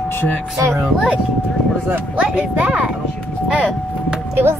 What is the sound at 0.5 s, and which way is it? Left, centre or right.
Speech, right.